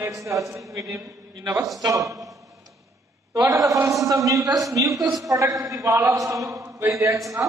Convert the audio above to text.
Makes the acidic medium in our stomach. So what are the functions of mucus? Mucus protects the wall of stomach by the action of